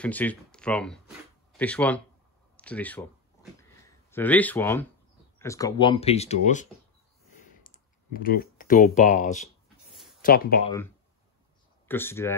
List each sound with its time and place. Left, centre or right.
0.0 s speech: centre; by 9.5 s left
9.8 s a sound: centre
10.2 s speech: left
11.9 s speech: centre